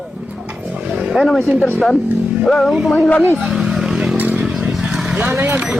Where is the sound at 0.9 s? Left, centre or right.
Centre.